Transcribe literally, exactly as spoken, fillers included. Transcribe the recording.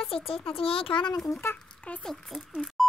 그럴 수 있지. 나중에 교환하면 되니까 그럴 수 있지. 응.